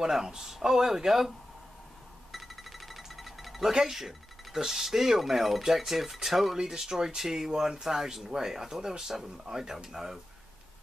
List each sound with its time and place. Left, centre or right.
0.0 s speech: centre
2.3 s music: centre
3.7 s speech: centre